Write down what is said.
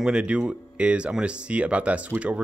I'm gonna do is I'm gonna see about that switch over.